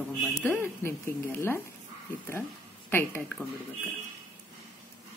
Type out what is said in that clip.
ತೊಗೊಂಬಂದು ನಿಮ್ಮ ಫಿಂಗರ್ಲ ಈ ಥರ ಟೈಟ್ ಇಟ್ಕೊಂಡ್ಬಿಡ್ಬೇಕು.